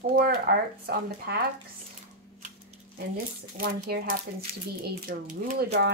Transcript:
Four arts on the packs. And this one here happens to be a Duraludon.